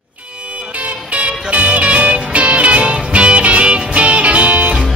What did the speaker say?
(no speech)